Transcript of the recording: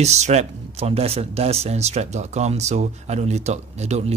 Strap from diceandstrap.com. So I don't really